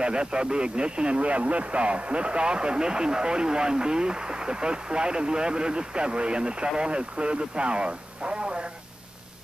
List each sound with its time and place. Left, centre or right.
0.0 s speech: centre